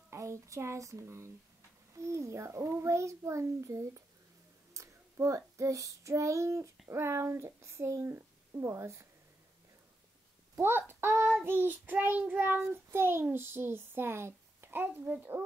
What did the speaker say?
A jasmine. Amelia always wondered what the strange round thing was. "What are these strange round things?" she said. Edward.